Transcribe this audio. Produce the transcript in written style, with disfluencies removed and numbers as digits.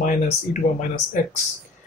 Minus e to the power minus x.